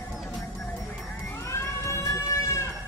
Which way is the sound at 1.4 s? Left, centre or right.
Left.